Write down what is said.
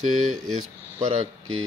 Es para que